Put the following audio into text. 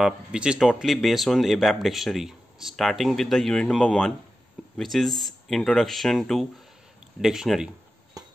Which is totally based on the ABAP dictionary, starting with the unit number 1, which is introduction to dictionary.